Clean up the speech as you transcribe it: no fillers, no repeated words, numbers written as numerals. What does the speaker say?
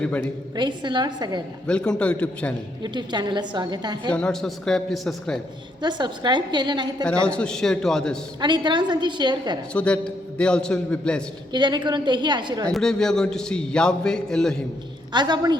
Everybody. Praise Lord सगळ्यांना. Welcome to our YouTube channel. YouTube चॅनलला स्वागत आहे. If you are not subscribed, please subscribe जर subscribe केलं नाही तर करा. and Also share to others आणि इतरांसाठी शेअर करा so that they also will be blessed. की जेणेकरून तेही आशीर्वाद. And today we are going to see Yahweh Elohim. आज आपण.